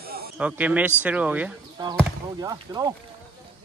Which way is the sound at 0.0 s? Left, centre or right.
Right.